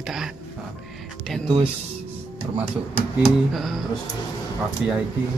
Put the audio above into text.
Jutaan. Nah, Dan itu termasuk iki, terus rafia iki.